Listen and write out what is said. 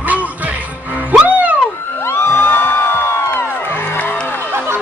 Woo!